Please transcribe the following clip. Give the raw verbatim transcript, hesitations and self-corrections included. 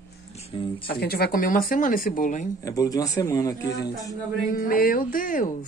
Gente. Acho que a gente vai comer uma semana esse bolo, hein? É bolo de uma semana aqui, gente. Meu Deus.